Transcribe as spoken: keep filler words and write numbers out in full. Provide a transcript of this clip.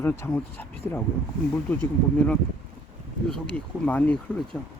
장어도 잡히더라고요. 그 물도 지금 보면은 유속이 있고 많이 흐르죠.